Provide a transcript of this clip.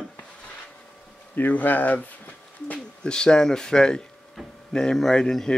You have the Santa Fe name right in here.